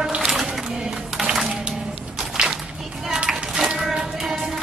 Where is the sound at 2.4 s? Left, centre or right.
Centre.